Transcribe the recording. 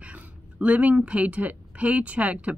Living paycheck to